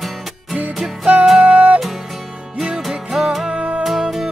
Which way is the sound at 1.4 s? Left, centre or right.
Right.